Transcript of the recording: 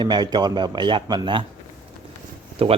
แมวจรแบบไอ้ยักษ์มันนะ ทุกวัน